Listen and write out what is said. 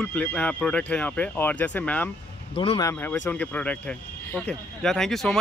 Product है यहाँ पे, और जैसे मैम दोनों मैम है वैसे उनके प्रोडक्ट है। ओके या thank you so much.